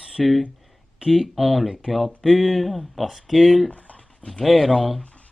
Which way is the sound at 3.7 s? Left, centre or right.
Left.